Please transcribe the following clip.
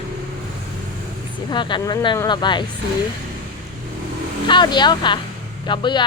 สิพากันมานั่งระบายสี คราวเดียวค่ะ กะเบื่อ